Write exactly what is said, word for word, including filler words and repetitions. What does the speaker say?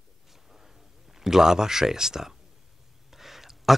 Glava šesta. A